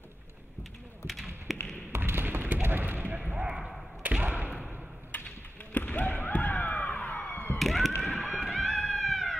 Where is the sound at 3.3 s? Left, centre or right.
Centre.